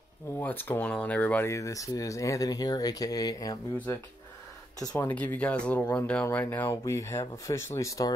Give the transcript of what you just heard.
What's going on, everybody? This is Anthony here, aka Amp Music. Just wanted to give you guys a little rundown right now. We have officially started.